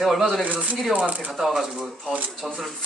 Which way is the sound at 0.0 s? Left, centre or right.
Centre.